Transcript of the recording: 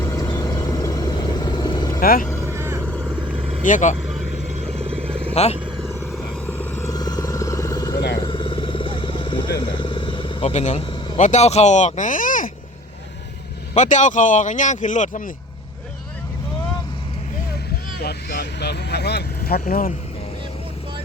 ฮะ เฮียก็ ฮะ ก็น่า หมูเต้นน่ะ ว่าเป็นหยังว่าแต่เอาเขาออกนะ ว่าแต่เอาเขาออกกันย่างขึ้นรถทำนี่ จอดจอดจอดพักนอน พักนอน อ๋อ